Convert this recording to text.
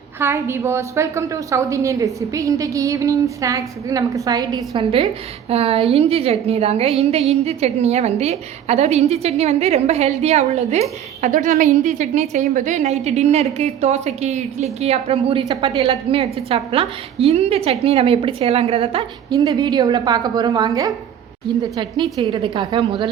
Hi viewers, welcome to South Indian recipe. இன்றைக்கு evening ஸ்நாக்ஸுக்கு நமக்கு side dish வந்து இஞ்சி சட்னி தாங்க. இந்த இஞ்சி சட்னியை வந்து, அதாவது இஞ்சி சட்னி வந்து ரொம்ப ஹெல்த்தியாக உள்ளது. அதோடு நம்ம இஞ்சி சட்னி செய்யும்போது நைட்டு டின்னருக்கு, தோசைக்கு, இட்லிக்கு, அப்புறம் பூரி, சப்பாத்தி எல்லாத்துக்குமே வச்சு சாப்பிட்லாம். இந்த சட்னி நம்ம எப்படி செய்யலாங்கிறத தான் இந்த வீடியோவில் பார்க்க போகிறோம். வாங்க. இந்த சட்னி செய்கிறதுக்காக முதல்ல